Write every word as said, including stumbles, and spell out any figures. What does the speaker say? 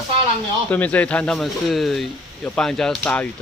对面这一摊他们是有帮人家杀鱼的。